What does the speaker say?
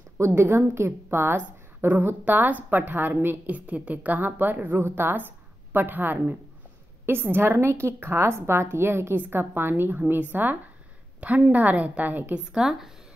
उद्गम के पास रोहतास पठार में स्थित है। कहाँ पर? रोहतास पठार में। इस झरने की खास बात यह है कि इसका पानी हमेशा ठंडा रहता है। किसका?